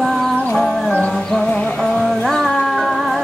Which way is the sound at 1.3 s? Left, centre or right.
Left.